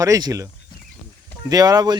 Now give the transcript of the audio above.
ঘরেই ছিল। দিয়ে ওরা বলছে।